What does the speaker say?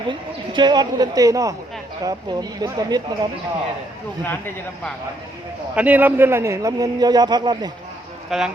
ผู้ช่วยออดผู้ดนตรีเนาะครับผมเป็นตมิตรนะครับ ลูกหลานได้จะลำบากครับ อันนี้รับเงินอะไรนี่รับเงินเยียวยาภาครัฐนี่ กำลัง